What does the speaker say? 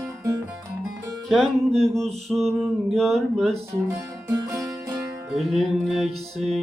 Kendi kusurun görmesin, elin eksiğin.